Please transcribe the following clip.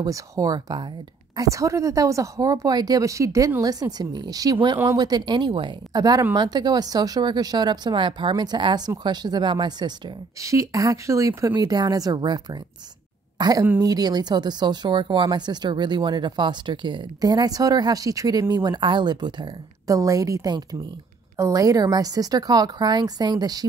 Was horrified. I told her that that was a horrible idea, but she didn't listen to me. She went on with it anyway. About a month ago, a social worker showed up to my apartment to ask some questions about my sister. She actually put me down as a reference. I immediately told the social worker why my sister really wanted a foster kid. Then I told her how she treated me when I lived with her. The lady thanked me. Later, my sister called crying, saying that she